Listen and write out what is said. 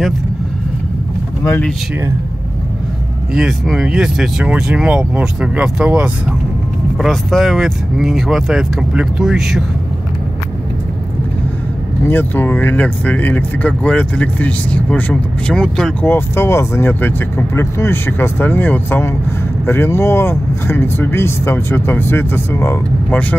Нет в наличии. Есть, ну, есть очень, очень мало, потому что АвтоВАЗ простаивает, не хватает комплектующих. Нету как говорят, электрических. Почему только у АвтоВАЗа нету этих комплектующих, остальные вот сам Рено, Mitsubishi, там что там, все это машины.